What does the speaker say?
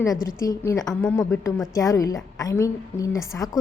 ನಿನ್ನ ಧೃತಿ, ನಿನ್ನ ಅಮ್ಮಮ್ಮ ಬಿಟ್ಟು ಮತ್ಯಾರೂ ಇಲ್ಲ. I mean ನಿನ್ನ ಸಾಕು.